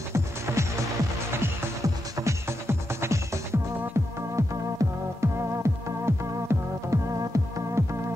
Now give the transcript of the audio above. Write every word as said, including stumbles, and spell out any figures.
(no speech)